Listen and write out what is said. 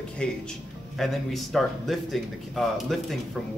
Cage, and then we start lifting from.